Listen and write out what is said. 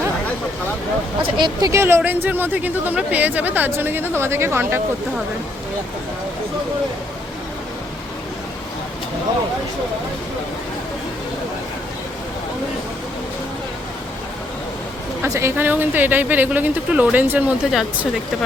আচ্ছা, এর থেকে লো রেঞ্জের মধ্যে কিন্তু তোমরা পেয়ে যাবে, তার জন্য কিন্তু তোমাদেরকে কন্ট্যাক্ট করতে হবে। আচ্ছা, এখানেও কিন্তু এই টাইপের, এগুলো কিন্তু একটু লো রেঞ্জের মধ্যে যাচ্ছে, দেখতে।